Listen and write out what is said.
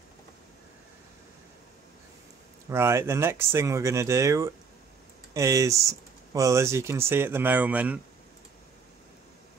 Right, the next thing we're going to do is, well, as you can see at the moment,